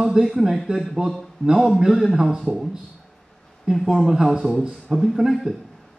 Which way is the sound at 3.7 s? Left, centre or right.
Centre.